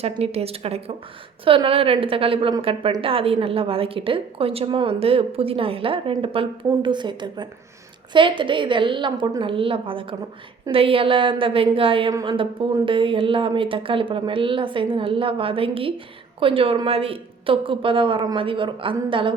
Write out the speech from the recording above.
Chutney taste கிடைக்கும். So அதனால் 2 தக்காளி பழம் கட் பண்ணிட்டு அதையும் நல்லா வதக்கிட்டு கொஞ்சமாக வந்து புதினா இலை, 2 பல் பூண்டு சேர்த்துக்குவேன். சேர்த்துட்டு இதெல்லாம் போட்டு நல்லா வதக்கணும். இந்த இலை, இந்த வெங்காயம், அந்த பூண்டு எல்லாமே, தக்காளி பழம் எல்லாம் சேர்ந்து நல்லா வதங்கி கொஞ்சம் ஒரு மாதிரி தொக்கு பதம் வர மாதிரி வரும். அந்த அளவுக்கு.